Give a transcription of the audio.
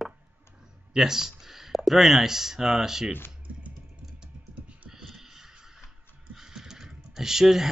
Yes. Very nice. Shoot. I should.